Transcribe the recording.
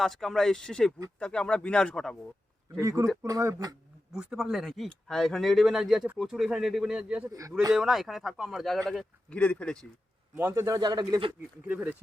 আজকে আমরা এসেছি সেই ভূতটাকে আমরা বিনাশ ঘটাবো। তুমি কোনোভাবে বুঝতে পারলে নাকি? হ্যাঁ, এখানে নেগেটিভ এনার্জি আছে প্রচুর, এখানে নেগেটিভ এনার্জি আছে, দূরে যেও না, এখানে থাকো। আমরা জায়গাটাকে ঘিরে ফেলেছি, মন্ত্রের দ্বারা জায়গাটা ঘিরে ফেলেছি।